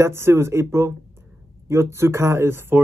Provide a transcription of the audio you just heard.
Gatsu is April. Yotsuka is 4